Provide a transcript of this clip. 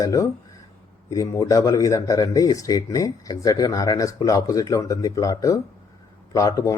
ఇది మూడు డాబాల వీధి అంటారండి ఈ స్ట్రీట్ని. ఎగ్జాక్ట్గా నారాయణ స్కూల్ ఆపోజిట్లో ఉంటుంది ప్లాట్.